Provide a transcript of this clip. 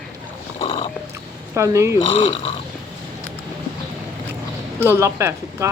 ตอนนี้อยู่ที่ โลละ89